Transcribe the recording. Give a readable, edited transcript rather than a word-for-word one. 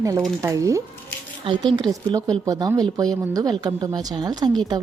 నిలవ ఉంటాయి. అయితే ఇంక రెసిపీలోకి వెళ్ళిపోదాం. వెళ్ళిపోయే ముందు welcome to my channel Sangeetha.